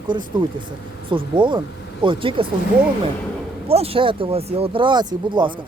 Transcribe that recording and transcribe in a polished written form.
Користуйтеся службовим, ой, тільки службовими. Планшети у вас є, от рації, будь ласка.